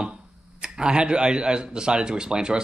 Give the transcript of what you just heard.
I decided to explain to her.